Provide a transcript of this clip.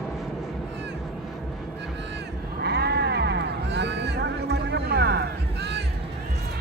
งานนี้ท่านวันเยี่ยมมาก